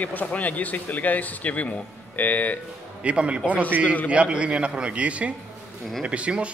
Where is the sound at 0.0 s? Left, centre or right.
Left.